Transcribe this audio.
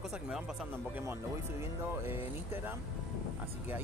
Cosas que me van pasando en Pokémon, lo voy subiendo en Instagram, así que ahí.